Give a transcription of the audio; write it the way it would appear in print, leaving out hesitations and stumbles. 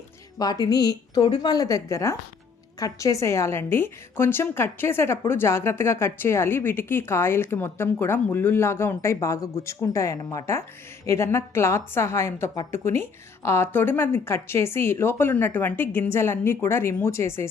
వాటిని తొడిమల దగ్గర కట్ చేసేయాలండి. కొంచెం కట్ చేసేటప్పుడు జాగ్రత్తగా కట్ చేయాలి. వీటికి కాయలకి మొత్తం కూడా ముళ్ళుల్లాగా ఉంటాయి, బాగా గుచ్చుకుంటాయి అన్నమాట. ఏదన్నా క్లాత్ సహాయంతో పట్టుకుని ఆ తొడిమని కట్ చేసి లోపల ఉన్నటువంటి గింజలన్నీ కూడా రిమూవ్ చేసేసి.